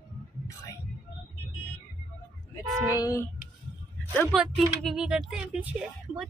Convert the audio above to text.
It's me. लोग बहुत PP PP करते हैं पीछे, बहुत।